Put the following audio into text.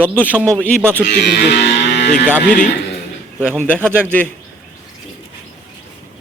যতদূর সম্ভব এই বাছুরটি কিন্তু এই গাভীরই। তো এখন দেখা যাক যে।